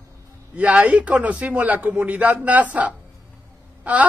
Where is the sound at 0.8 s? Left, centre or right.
Centre.